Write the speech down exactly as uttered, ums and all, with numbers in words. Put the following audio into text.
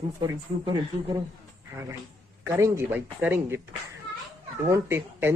Improve करो, improve करो, improve करो। हाँ भाई करेंगे भाई करेंगे, don't take.